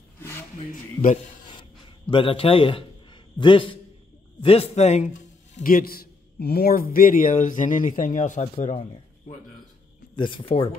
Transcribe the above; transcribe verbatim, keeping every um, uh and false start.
Yeah, maybe. But, but I tell you, this, this thing gets more videos than anything else I put on there. What does? This affordable.